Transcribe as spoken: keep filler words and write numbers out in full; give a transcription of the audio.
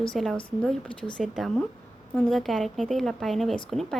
Juice ఎలా వస్తుందో ఇప్పుడు చూసేద్దాము. ముందుగా క్యారెట్ని అయితే ఇలా పైన వేసుకుని.